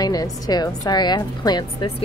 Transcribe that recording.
Mine is too. Sorry, I have plants this